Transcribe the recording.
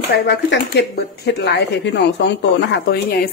ใส่ว่าคือจั่งเฮ็ดเบิดเฮ็ดหลายแท้พี่น้อง สองโตนะคะ โตใหญ่ๆ